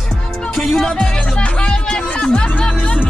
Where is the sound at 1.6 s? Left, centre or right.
Left.